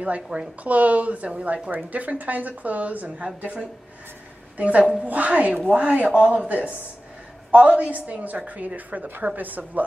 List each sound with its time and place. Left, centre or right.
0.0 s a woman's voice: right
4.6 s a woman's voice: right